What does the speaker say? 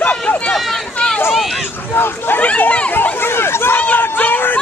Go, go, go!